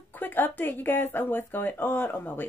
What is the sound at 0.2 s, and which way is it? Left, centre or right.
Speech, left.